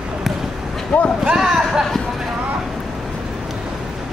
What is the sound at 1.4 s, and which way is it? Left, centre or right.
Speech, centre.